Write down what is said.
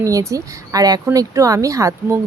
নিয়েছি। আর এখন একটু আমি হাত মুখ।